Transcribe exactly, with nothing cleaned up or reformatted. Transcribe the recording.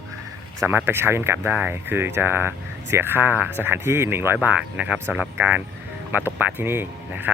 สามารถไปเช้าเย็นกลับได้ คือจะเสียค่าสถานที่ หนึ่งร้อย บาทนะครับสำหรับการมาตกปลาที่นี่นะครับ